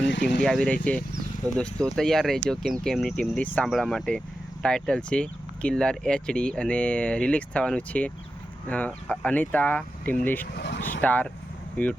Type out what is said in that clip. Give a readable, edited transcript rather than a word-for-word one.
એમની ટીમલી આવી રહી છે. તો દોસ્તો, તૈયાર રહેજો, કેમ કે એમની ટીમલી સાંભળવા માટે. ટાઇટલ છે કિલર એચડી અને રિલીઝ થવાનું છે અનિતા ટીમલી સ્ટાર.